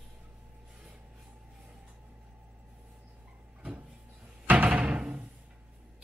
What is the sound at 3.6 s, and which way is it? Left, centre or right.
Music, right.